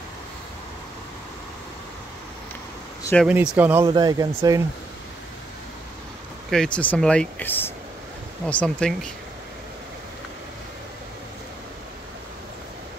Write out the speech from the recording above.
So we need to go on holiday again soon. Go to some lakes or something.